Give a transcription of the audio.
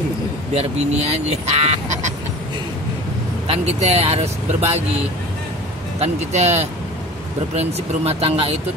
Biar bini aja. Kan kita harus berbagi. Kan kita berprinsip rumah tangga itu.